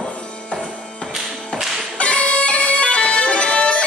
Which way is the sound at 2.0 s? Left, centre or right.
Left.